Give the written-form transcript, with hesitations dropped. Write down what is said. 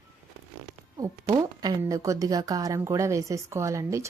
ఉప్పు అండ్ కొద్దిగా కారం కూడా వేసేసుకోవాలండి.